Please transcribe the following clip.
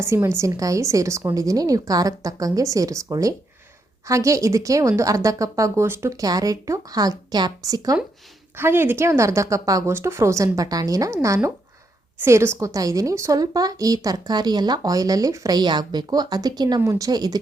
ಹಸಿಮೆಣಸಿನ್ಕಾಯಿ ಸೇರಿಸ್ಕೊಂಡಿದ್ದೀನಿ. ನೀವು ಖಾರಕ್ಕೆ ತಕ್ಕಂಗೆ ಸೇರಿಸ್ಕೊಳ್ಳಿ. ಹಾಗೆ ಇದಕ್ಕೆ ಒಂದು ಅರ್ಧ ಕಪ್ ಆಗುವಷ್ಟು ಕ್ಯಾರೆಟು ಹಾಗೆ ಕ್ಯಾಪ್ಸಿಕಮ್, ಹಾಗೆ ಇದಕ್ಕೆ ಒಂದು ಅರ್ಧ ಕಪ್ ಆಗುವಷ್ಟು ಫ್ರೋಝನ್ ಬಟಾಣಿನ ನಾನು ಸೇರಿಸ್ಕೋತಾ ಇದ್ದೀನಿ. ಸ್ವಲ್ಪ ಈ ತರಕಾರಿ ಎಲ್ಲ ಆಯಿಲಲ್ಲಿ ಫ್ರೈ ಆಗಬೇಕು. ಅದಕ್ಕಿಂತ ಮುಂಚೆ ಇದಕ್ಕೆ.